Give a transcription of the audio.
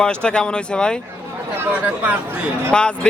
বয়সটা কেমন হয়েছে ভাই? 5 দিন।